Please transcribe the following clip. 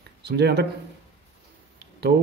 समझे यहाँ तक? तो।